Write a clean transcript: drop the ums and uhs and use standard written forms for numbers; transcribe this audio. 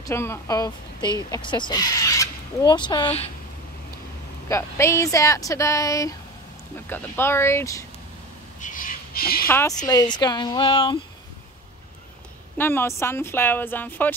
Of the excess of water. We've got bees out today. We've got the borage. The parsley is going well. No more sunflowers, unfortunately.